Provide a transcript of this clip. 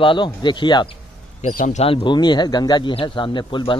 वालों देखिए आप, ये शमशान भूमि है, गंगा जी है, सामने पुल बना।